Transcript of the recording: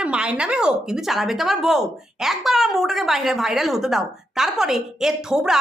মায়ের নামে হোক, কিন্তু চালাবে তো আমার বউ। একবার আমার বউটাকে বাইরে ভাইরাল হতে দাও, তারপরে এ থোবড়া।